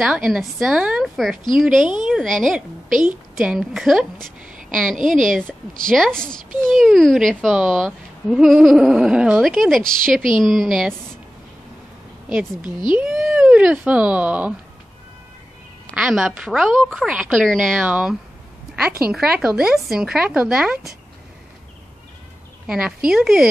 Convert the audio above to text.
Out in the sun for a few days, and it baked and cooked, and it is just beautiful. Ooh, look at the chippiness. It's beautiful. I'm a pro crackler now. I can crackle this and crackle that, and I feel good.